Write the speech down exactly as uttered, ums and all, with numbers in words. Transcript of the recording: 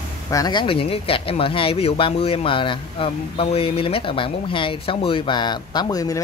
Và nó gắn được những cái card M hai, ví dụ ba mươi M nè, ba mươi mi li mét là bạn, bốn mươi hai, sáu mươi và tám mươi mi li mét.